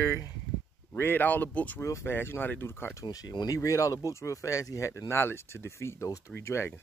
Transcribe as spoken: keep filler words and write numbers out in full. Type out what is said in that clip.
Read all the books real fast. You know how they do the cartoon shit. When he read all the books real fast, he had the knowledge to defeat those three dragons.